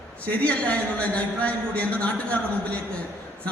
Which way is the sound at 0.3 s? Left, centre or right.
Centre.